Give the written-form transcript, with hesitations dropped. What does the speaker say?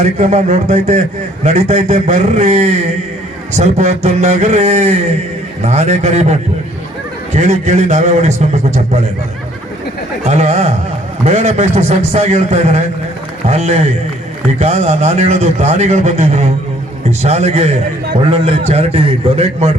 ಕಾರ್ಯಕ್ರಮ ನೋಡ್ತೈತೆ, ನಡೀತೈತೆ, ಬರ್ರಿ, ಸ್ವಲ್ಪ ಹೊತ್ತು ನಗರಿ. ನಾನೇ ಕರಿಬೇಕು, ಕೇಳಿ ಕೇಳಿ ನಾವೇ ಹೊಡಿಸ್ಕೊಬೇಕು ಚಪ್ಪಾಳೆ ಅಲ್ವಾ? ಮೇಡಮ್ ಎಷ್ಟು ಸೊಗಸಾಗಿ ಹೇಳ್ತಾ ಇದಾರೆ. ಅಲ್ಲಿ ಈ ನಾನು ಹೇಳೋದು, ದಾನಿಗಳು ಬಂದಿದ್ರು ಈ ಶಾಲೆಗೆ, ಒಳ್ಳೊಳ್ಳೆ ಚಾರಿಟಿ ಡೊನೇಟ್.